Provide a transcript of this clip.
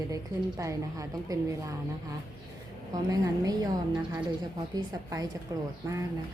จะได้ขึ้นไปนะคะ ต้องเป็นเวลานะคะ เพราะไม่งั้นไม่ยอมนะคะ โดยเฉพาะพี่สไปซ์จะโกรธมากนะคะ